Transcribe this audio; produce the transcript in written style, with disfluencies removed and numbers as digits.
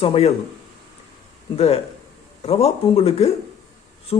சமையல். இந்த ரவா பொங்கலுக்கு.